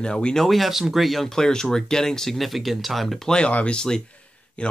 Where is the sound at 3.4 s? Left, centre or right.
Left.